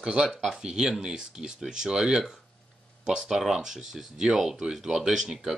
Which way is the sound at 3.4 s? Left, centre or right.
Centre.